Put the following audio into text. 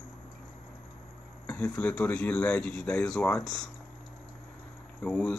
Refletores de LED de 10 watts. Eu uso.